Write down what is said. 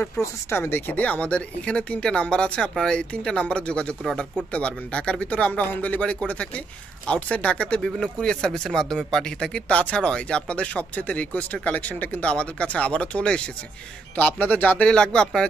প্রসেসটা আমি দেখিয়ে দিই। আমাদের এখানে তিনটা নাম্বার আছে, আপনারা এই তিনটা নাম্বারে যোগাযোগ করে অর্ডার করতে পারবেন। ঢাকার ভিতরে আমরা হোম ডেলিভারি করে থাকি, আউটসাইড ঢাকাতে বিভিন্ন কুরিয়ার সার্ভিসের মাধ্যমে পাঠিয়ে থাকি। তাছাড়াও এই যে আপনাদের সবচেয়ে রিকোয়েস্টের কালেকশনটা কিন্তু আমাদের কাছে আবারও চলে এসেছে। তো আপনাদের যাদেরই লাগবে আপনারা